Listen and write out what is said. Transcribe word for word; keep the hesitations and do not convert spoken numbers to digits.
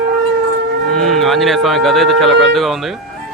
ఉమ్, ఆంజనేయ స్వామి గద అయితే చాలా పెద్దగా ఉంది.